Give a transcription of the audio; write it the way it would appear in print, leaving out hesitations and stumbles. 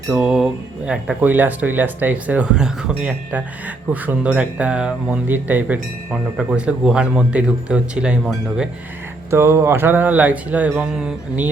তো একটা কৈলাস টৈলাস টাইপসের ওরকমই একটা খুব সুন্দর একটা মন্দির টাইপের মণ্ডপটা করেছিল। গুহার মধ্যে ঢুকতে হচ্ছিলো এই মণ্ডপে। তো অসাধারণ লাগছিল এবং নীল।